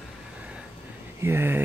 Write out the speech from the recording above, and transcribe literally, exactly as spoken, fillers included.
Yay.